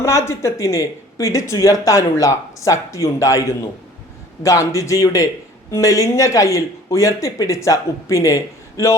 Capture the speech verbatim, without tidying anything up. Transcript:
സാമ്രാജ്യത്വത്തിനെ പിടിച്ചുയർത്താനുള്ള ശക്തിയുണ്ടായിരുന്നു. ഗാന്ധിജിയുടെ മെലിഞ്ഞ കയ്യിൽ ഉയർത്തിപ്പിടിച്ച ഉപ്പിനെ.